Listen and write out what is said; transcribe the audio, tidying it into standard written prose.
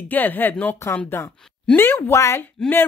Girl head no calm down. Meanwhile, Mary.